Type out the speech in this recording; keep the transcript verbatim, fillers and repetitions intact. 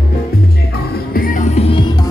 (no speech)